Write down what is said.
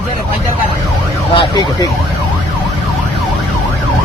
हाँ, ठीक है, ठीक है।